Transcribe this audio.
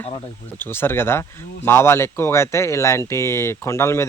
చూసారు కదా, మా వాళ్ళు ఎక్కువగా అయితే ఇలాంటి కొండల మీద.